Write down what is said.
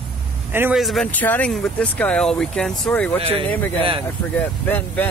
Anyways, I've been chatting with this guy all weekend. Sorry, what's your name again? Ben. I forget. Ben.